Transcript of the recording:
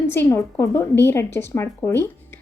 ನೋಡಿಕೊಂಡು ನೀರು ಅಡ್ಜಸ್ಟ್ ಮಾಡ್ಕೊಳ್ಳಿ.